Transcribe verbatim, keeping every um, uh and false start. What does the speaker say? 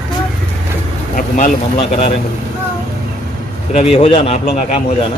आपको मालूम हम लोग करा रहे हैं बोले। फिर अभी हो जाना, आप लोगों का काम हो जाना।